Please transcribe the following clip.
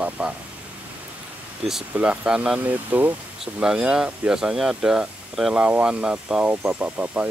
Apa. Di sebelah kanan itu sebenarnya biasanya ada relawan atau bapak-bapak.